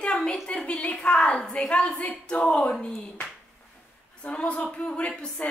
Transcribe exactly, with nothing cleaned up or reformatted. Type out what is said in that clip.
A mettervi le calze, i calzettoni. Sono mo so più pure più serio.